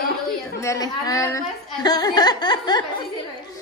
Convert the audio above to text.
Dale, Ándale, pues, así sirve, así sirve.